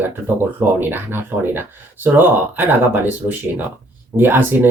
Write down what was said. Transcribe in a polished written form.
တော်တော်ကို လှော်နေတာနော်၊ လှော်နေတာ။ ဆိုတော့ အဲ့ဒါက ဘာလဲဆိုလို့ရှိရင်တော့ ဒီအာဆီယံ